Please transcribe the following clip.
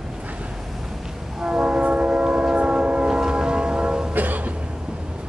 (no speech)